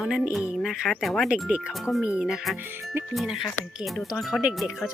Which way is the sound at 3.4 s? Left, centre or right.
Centre.